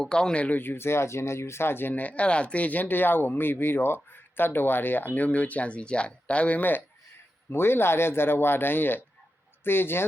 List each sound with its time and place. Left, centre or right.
0.0 s speech: centre
0.6 s speech: left
7.5 s speech: left